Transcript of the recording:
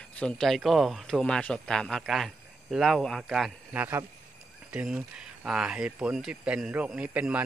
สนใจก็โทรมาสอบถามอาการเล่าอาการนะครับ ถึง เหตุผลที่เป็นโรคนี้เป็นมา